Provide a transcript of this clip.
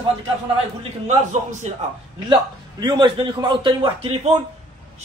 هاد الكارتونه غايقول لك النارزو 50 ا. لا، اليوم جبنا لكم عاوتاني واحد التليفون.